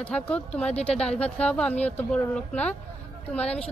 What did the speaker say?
থাকো, তোমার দুইটা ডাল ভাত খাওয়াবো, আমি অত বড় লোক না, তোমার আমি।